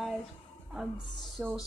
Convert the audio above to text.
Guys, I'm so